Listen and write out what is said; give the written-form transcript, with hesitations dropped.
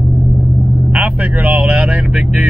I figure it all out, ain't a big deal.